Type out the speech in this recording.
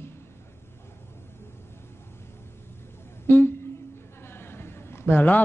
Belum.